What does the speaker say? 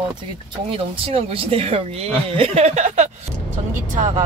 되게 정이 넘치는 곳이네요, 여기. 전기차가.